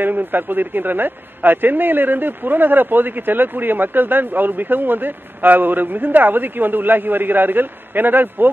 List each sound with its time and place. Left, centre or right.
0.0 s a man's voice: right